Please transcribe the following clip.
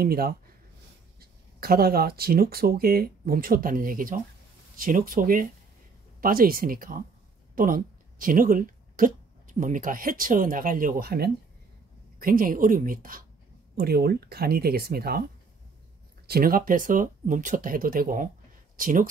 입니다. 가다가 진흙 속에 멈췄다는 얘기죠. 진흙 속에 빠져 있으니까 또는 진흙을 뭡니까? 헤쳐나가려고 하면 굉장히 어려움이 있다. 어려울 간이 되겠습니다. 진흙 앞에서 멈췄다 해도 되고 진흙.